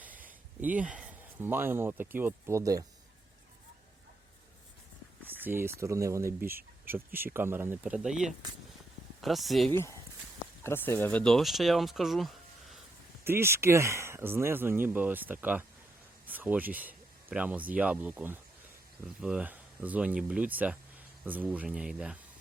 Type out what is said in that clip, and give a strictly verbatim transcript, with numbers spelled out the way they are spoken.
І маємо такі от плоди. З цієї сторони вони більш жовтіші, камера не передає. Красиві. Красиве видовище, я вам скажу. Трішки знизу ніби ось така схожість прямо з яблуком. В зоні блюдця звуження йде.